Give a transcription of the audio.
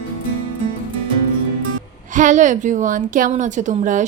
Hello everyone, কেমন আছো তোমরা?